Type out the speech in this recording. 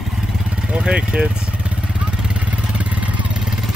Oh, hey, kids.